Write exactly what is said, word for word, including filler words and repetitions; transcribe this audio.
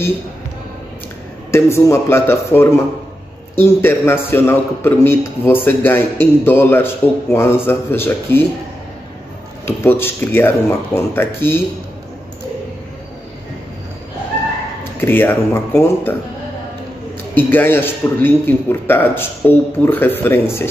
Temos uma plataforma internacional que permite que você ganhe em dólares ou kwanza. Veja aqui, tu podes criar uma conta aqui, criar uma conta e ganhas por link encurtados ou por referências.